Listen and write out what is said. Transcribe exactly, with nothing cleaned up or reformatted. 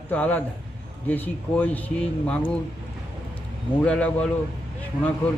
তো আলাদা। দেশি কই, শিং, মাগুর, মৌরালা বলো, সোনাখোর।